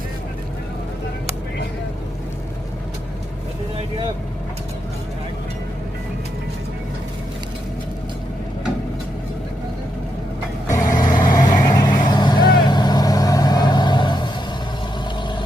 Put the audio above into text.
(no speech)